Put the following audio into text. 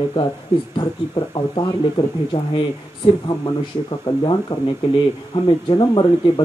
लेकर इस धरती पर अवतार लेकर भेजा है, सिर्फ हम मनुष्य का कल्याण करने के लिए, हमें जन्म मरण के।